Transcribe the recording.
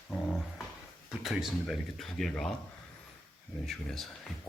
붙어 있습니다. 이렇게 두 개가 이런 식으로 해서 있고.